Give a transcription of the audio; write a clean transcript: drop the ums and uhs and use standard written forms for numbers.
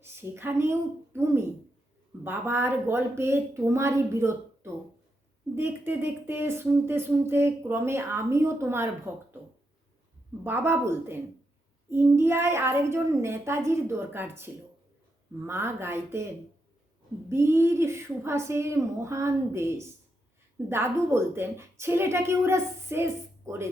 সেখানেও তুমি, বাবার গল্পে তোমারই বীরত্ব। দেখতে দেখতে শুনতে শুনতে ক্রমে আমিও তোমার ভক্ত। বাবা বলতেন, ইন্ডিয়ায় আরেকজন নেতাজির দরকার ছিল। মা গাইতেন, বীর সুভাষের মহান দেশ। দাদু বলতেন, ছেলেটাকে ওরা শেষ করে।